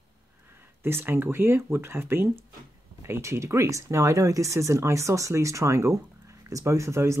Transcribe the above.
This angle here would have been 80 degrees. Now I know this is an isosceles triangle because both of those